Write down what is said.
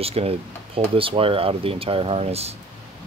Just going to pull this wire out of the entire harness.